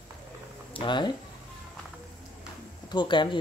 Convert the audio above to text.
Đấy. Thua kém gì.